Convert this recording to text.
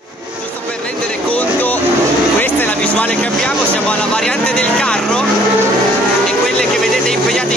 Giusto per rendere conto, questa è la visuale che abbiamo, siamo alla variante del carro e quelle che vedete impegnate.